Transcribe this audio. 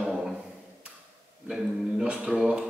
Nel nostro